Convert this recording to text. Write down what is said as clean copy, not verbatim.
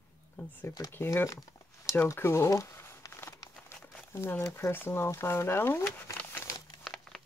That's super cute. Joe Cool. Another personal photo.